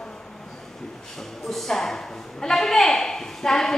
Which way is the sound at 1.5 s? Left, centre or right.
Centre.